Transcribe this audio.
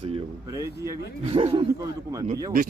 Пред'явіть військово-облікові документи. Є у вас?